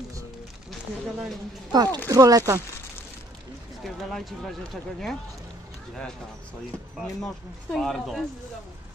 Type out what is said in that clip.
Spierdalają. Patrz, roleta. Spierdalajcie w razie czego, nie? Gdzie tam stoimy? Nie można. Twardo.